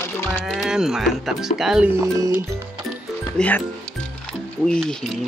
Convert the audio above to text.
Teman-teman, mantap sekali. Lihat. Wih, ini.